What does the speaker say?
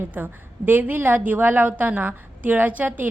मिळतं. देवीला दिवा लावताना तिळाच्या तेल.